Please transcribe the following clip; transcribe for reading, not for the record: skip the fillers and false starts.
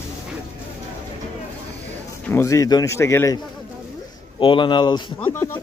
Muzi'yi dönüşte geleyim. Oğlanı alalım.